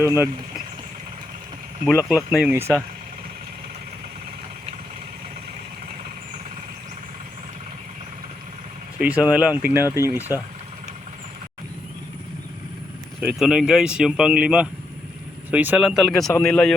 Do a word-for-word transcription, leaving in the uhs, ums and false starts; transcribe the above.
Nag bulaklak na yung isa. So isa na lang, tingnan natin yung isa. So ito na yun guys, yung pang lima. So isa lang talaga sa kanila yung